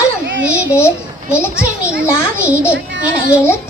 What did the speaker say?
வீடு வெளிச்சமில்லா வீடு என எழுத்து.